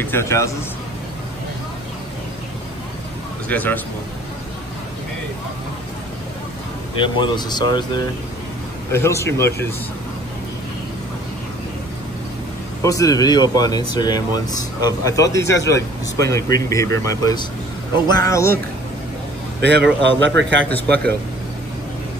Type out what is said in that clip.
Tail chalices. Those guys are small. They got more of those Hussars there. The Hillstream loaches. Posted a video up on Instagram once of, I thought these guys were like displaying like breeding behavior in my place. Oh wow, look. They have a leopard cactus pleco.